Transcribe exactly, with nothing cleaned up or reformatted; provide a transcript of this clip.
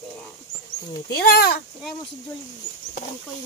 Hmm, tira. Tira mo si Julie. Ko.